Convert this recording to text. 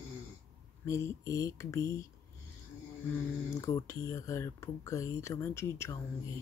मेरी एक भी गोटी अगर पुग गई तो मैं जीत जाऊंगी।